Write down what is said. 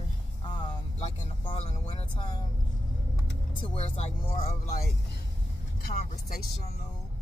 Like in the fall and the winter time, to where it's like more of like conversational.